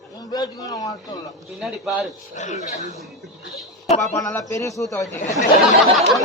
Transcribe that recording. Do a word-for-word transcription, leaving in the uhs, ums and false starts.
உன் பேச்சுக்கு நான் வர சொல்ல. பின்னாடி பாரு. பாப்பா நல்லா பெரிய சூத்த வச்சு.